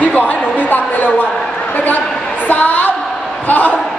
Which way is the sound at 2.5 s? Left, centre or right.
Left.